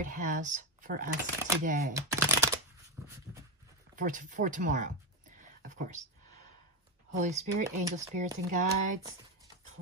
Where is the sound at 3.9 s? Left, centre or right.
Right.